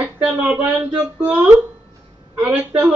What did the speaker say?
একটা নবায়নযোগ্য আর একটা।